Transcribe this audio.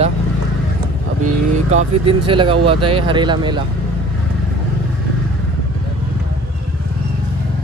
अभी काफ़ी दिन से लगा हुआ था ये हरेला मेला।